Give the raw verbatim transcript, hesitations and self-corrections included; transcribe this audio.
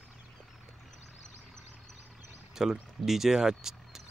चलो डीजे।